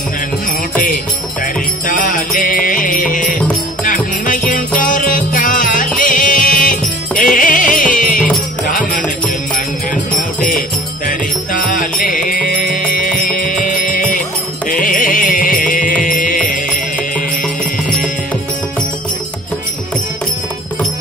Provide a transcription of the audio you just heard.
மன்னனோடு தரித்தாலே நன்மையும் ஒரு காலே. ராமனுக்கு மன்னனோடு தரித்தாலே.